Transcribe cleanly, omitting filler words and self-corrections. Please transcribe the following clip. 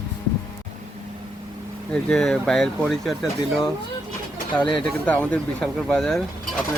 এই যে ভাইয়ের পরিচয়টা দিল, তাহলে এটা কিন্তু আমাদের বিশালগড় বাজার। আপনার।